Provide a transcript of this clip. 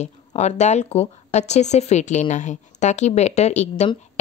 और दाल को अच्छे से फेंट लेना है ताकि बैटर एकदम।